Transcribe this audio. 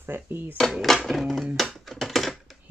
Fit easily in.